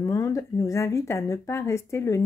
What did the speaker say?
Monde nous invite à ne pas rester le